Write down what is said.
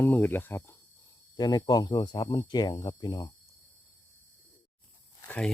มันมืดแล้วครับ แต่ในกล้องโทรศัพท์มันแจ้งครับพี่น้อง ไข่